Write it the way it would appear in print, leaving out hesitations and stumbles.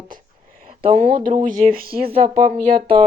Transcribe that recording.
Тому, друзі, всі запам'ятайте.